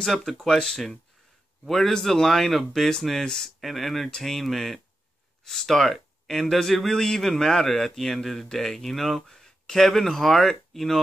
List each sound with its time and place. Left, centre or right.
0.0 s speech: centre